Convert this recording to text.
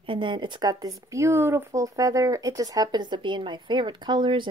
And then it's got this beautiful feather. It just happens to be in my favorite colors.